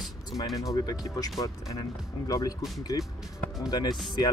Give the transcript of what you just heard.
Zum einen habe ich bei Keepersport einen unglaublich guten Grip und eine sehr